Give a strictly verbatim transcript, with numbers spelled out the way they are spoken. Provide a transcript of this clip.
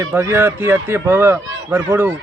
ભવ્યથી અતિ ભવ્ય વરઘોડું.